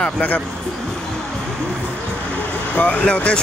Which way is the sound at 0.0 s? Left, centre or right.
Left.